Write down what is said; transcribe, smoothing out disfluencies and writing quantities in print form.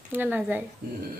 Nggak নাযায়।